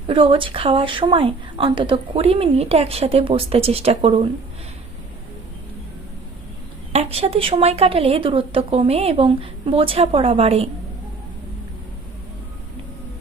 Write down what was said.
রোজ খাওয়ার সময় অন্তত 20 মিনিট একসাথে বসতে চেষ্টা করুন। একসাথে সময় কাটালে দূরত্ব কমে এবং বোঝাপড়া বাড়ে।